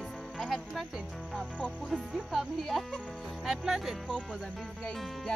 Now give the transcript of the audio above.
I had planted pawpaws. You come here. I planted pawpaws and these guys